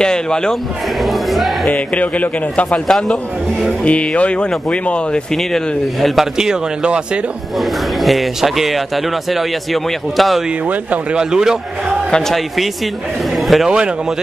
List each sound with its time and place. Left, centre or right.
0.0 s a man's voice: centre
1.0 s music: centre
1.7 s a man's voice: left
2.9 s a man's voice: centre
3.8 s a man's voice: left
5.3 s speech: centre
6.3 s speech: centre
7.5 s speech: centre
10.7 s speech: right
11.1 s speech: centre
13.4 s a man's voice: centre
13.7 s speech: centre